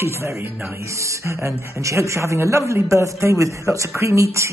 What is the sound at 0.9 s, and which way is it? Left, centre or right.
Speech, right.